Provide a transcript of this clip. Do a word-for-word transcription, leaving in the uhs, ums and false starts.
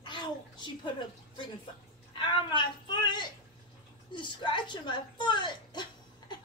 Ow! She put her freaking foot. Ow, my foot! She's scratching my foot.